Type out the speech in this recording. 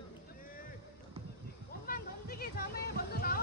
몸만 던지기 전에 먼저.